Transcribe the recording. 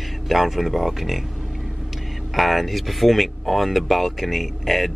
Down from the balcony. And he's performing on the balcony edge.